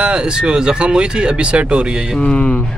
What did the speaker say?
इसको जख्म हुई थी, अभी सेट हो रही है ये।